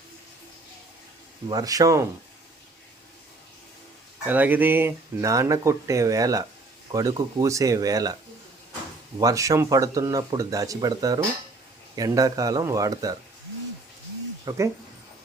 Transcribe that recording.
వర్షం. ఎలాగిది? నాన్న కొట్టే వేళ, కొడుకు కూసే వేళ. వర్షం పడుతున్నప్పుడు దాచిపెడతారు, ఎండాకాలం వాడతారు. ఓకే.